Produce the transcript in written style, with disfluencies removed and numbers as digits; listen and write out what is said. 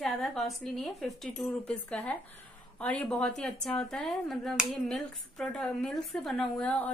ज़्यादा कॉस्टली नहीं है, 52 रुपीज़ का है और ये बहुत ही अच्छा होता है। मतलब ये मिल्क से बना हुआ है। और।